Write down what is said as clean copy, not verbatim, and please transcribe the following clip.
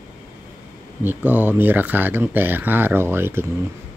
นี่ก็มีราคาตั้งแต่ 500 ถึง